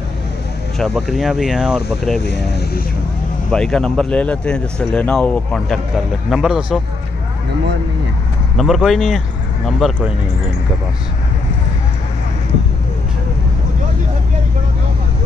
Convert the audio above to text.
अच्छा, बकरियां भी हैं और बकरे भी हैं बीच में। भाई का नंबर ले लेते हैं, जिससे लेना हो वो कांटेक्ट कर ले। नंबर दसो। नंबर नहीं है। नंबर कोई नहीं है, नंबर कोई नहीं है जी इनके पास।